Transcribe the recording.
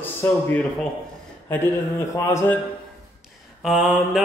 So beautiful. I did it in the closet. Now.